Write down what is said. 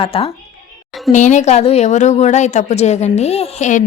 నేనే కాదు ఎవరు కూడా ఈ తప్పు చేయకండి.